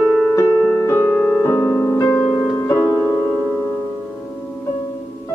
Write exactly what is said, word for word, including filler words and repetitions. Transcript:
(no speech)